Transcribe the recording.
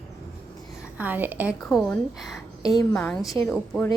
আর এখন এই মাংসের উপরে।